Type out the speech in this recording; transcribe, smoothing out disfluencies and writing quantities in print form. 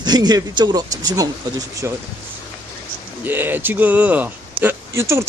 형님 이쪽으로 잠시만 와주십시오. 예, 지금 예, 이쪽으로.